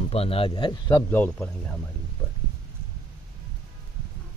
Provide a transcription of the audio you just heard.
कंपन आ जाए, सब दौड़ पड़ेंगे हमारे ऊपर।